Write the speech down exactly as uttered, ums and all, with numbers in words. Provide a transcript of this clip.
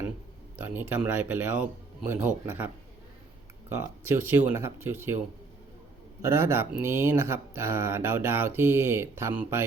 ตอนนี้กำไรไปแล้ว หมื่นหกพัน นะครับ ก็ชิวๆนะครับ ชิวๆระดับนี้นะครับดาวดาวที่ทำไป